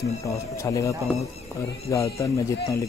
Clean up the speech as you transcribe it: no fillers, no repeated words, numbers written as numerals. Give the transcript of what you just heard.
में टॉस उछालेगा प्रमोद, और ज़्यादातर मैं जीतता हूँ।